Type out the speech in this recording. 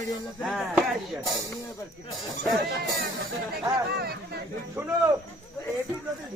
হ্যাঁ, ঠিক আছে। হ্যাঁ, শোনো।